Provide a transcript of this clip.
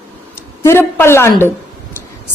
Tiruppallandu.